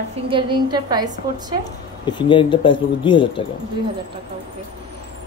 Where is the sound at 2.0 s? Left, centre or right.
Centre.